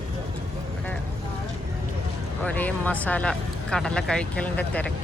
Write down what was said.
ഇവിടെ ഒരേ മസാല കടല കഴിക്കലിന്റെ തിരക്ക്.